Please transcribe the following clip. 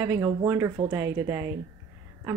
Having a wonderful day today. I'm